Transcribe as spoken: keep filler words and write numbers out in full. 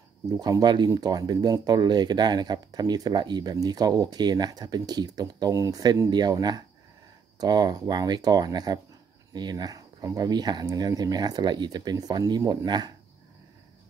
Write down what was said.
ดูคำว่าลินก่อนเป็นเบื้องต้นเลยก็ได้นะครับถ้ามีสระอีแบบนี้ก็โอเคนะถ้าเป็นขีดตรงๆเส้นเดียวนะ ก็วางไว้ก่อนนะครับ นี่นะคำว่าวิหารอย่างนั้นเห็นไหมฮะสระอีจะเป็นฟอนต์นี้หมดนะ